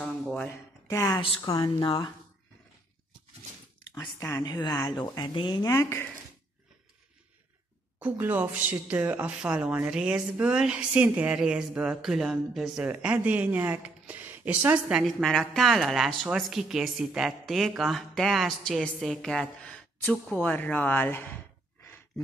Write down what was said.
Angol teáskanna, aztán hőálló edények, kuglóf sütő a falon részből, szintén részből különböző edények, és aztán itt már a tálaláshoz kikészítették a teáscsészéket cukorral,